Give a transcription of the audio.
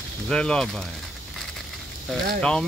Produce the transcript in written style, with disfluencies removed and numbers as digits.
זה לא הבעיה. אתה אומר.